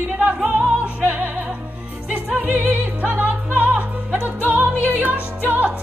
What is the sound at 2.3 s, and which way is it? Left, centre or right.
Music, right.